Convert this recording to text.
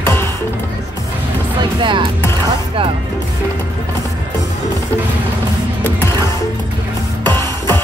Just like that. Let's go.